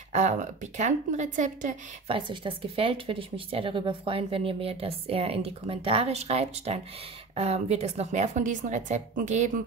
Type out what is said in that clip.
Pikanten Rezepte. Falls euch das gefällt, würde ich mich sehr darüber freuen, wenn ihr mir das in die Kommentare schreibt. Dann wird es noch mehr von diesen Rezepten geben.